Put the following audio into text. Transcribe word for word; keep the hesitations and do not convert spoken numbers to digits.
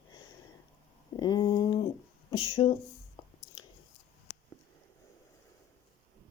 Ee, şu.